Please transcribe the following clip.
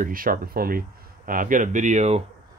He sharpened for me. I've got a video.